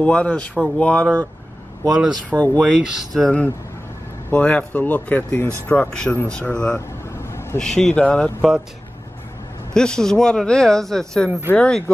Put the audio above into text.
One is for water, one is for waste, and we'll have to look at the instructions or the sheet on it. But this is what it is. It's in very good.